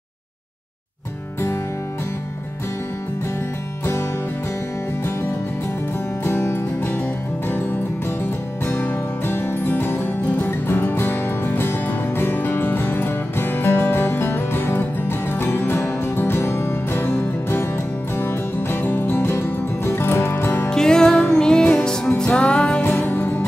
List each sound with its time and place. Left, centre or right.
6.2 s music: left
8.2 s music: left
20.7 s music: centre
22.8 s music: left